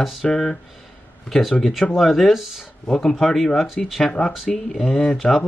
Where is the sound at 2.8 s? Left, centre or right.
Centre.